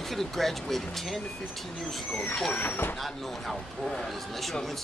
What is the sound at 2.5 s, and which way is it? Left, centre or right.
Speech, left.